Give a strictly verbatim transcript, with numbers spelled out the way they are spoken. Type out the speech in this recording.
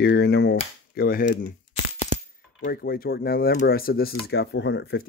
Here, and then we'll go ahead and breakaway torque. Now remember I said this has got four hundred fifty.